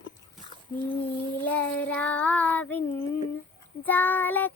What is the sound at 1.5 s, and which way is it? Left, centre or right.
Child singing, centre.